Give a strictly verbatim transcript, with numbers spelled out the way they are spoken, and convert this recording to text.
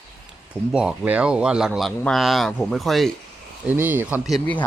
ผมบอกแล้วว่าหลังๆมา ผมไม่ค่อยไอ้นี่คอนเทนต์วิ่งหา